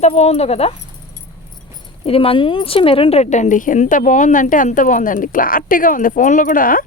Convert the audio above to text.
ఎంత బాగుందో కదా. ఇది మంచి మెరూన్ రెడ్ అండి. ఎంత బాగుందంటే అంత బాగుందండి. క్లారిటీగా ఉంది. ఫోన్లో కూడా.